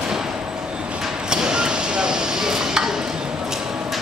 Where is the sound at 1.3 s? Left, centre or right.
Centre.